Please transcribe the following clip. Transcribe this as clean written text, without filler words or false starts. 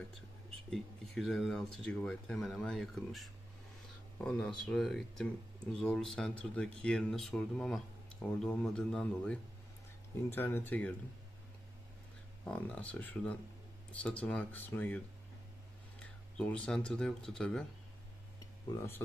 256 GB hemen hemen yakılmış. Ondan sonra gittim Zorlu Center'daki yerine sordum ama orada olmadığından dolayı internete girdim. Ondan sonra şuradan satın al kısmına girdim. Zorlu Center'da yoktu tabi. Buradan.